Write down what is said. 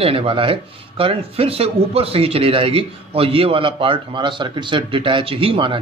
रहने वाला है, करंट फिर से ऊपर से ही चली जाएगी और ये वाला पार्ट हमारा सर्किट से डिटैच ही माना।